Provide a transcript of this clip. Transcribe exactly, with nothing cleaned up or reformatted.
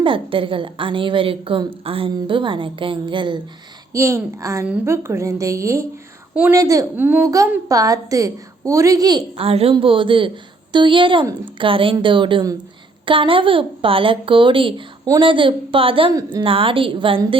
பக்தர்கள் அனைவருக்கும் அன்பு வணக்கங்கள். என் அன்பு குழந்தையே, உனது முகம் பார்த்து உருகி அழும்போது துயரம் கரைந்தோடும். கனவு பல கோடி உனது பதம் நாடி வந்து.